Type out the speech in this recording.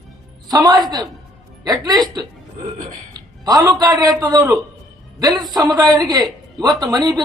ಸಮಾಜ ಅಟ್ಲೀಸ್ಟ್ ತಾಲೂಕಾಡಳಿತದವರು ದಲಿತ ಸಮುದಾಯರಿಗೆ ಇವತ್ತು ಮನಿ.